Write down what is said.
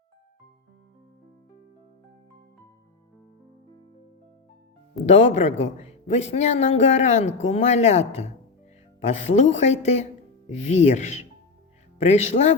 Доброго весняного ранку, малята! Послухайте вірш. Прийшла.